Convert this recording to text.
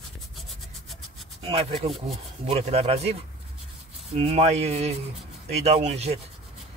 Mai frecăm cu buretele abraziv. Mai îi dau un jet.